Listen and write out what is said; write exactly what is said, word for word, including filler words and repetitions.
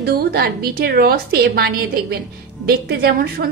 দুধ আর বিটের রস দিয়ে বানিয়ে দেখবেন, দেখতে যেমন সুন্দর।